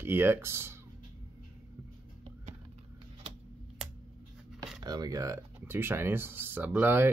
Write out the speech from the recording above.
EX. And then we got two shinies, Sableye